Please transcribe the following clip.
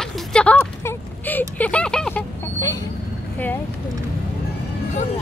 Stop it.